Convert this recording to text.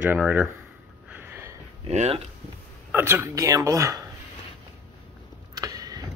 Generator. And I took a gamble.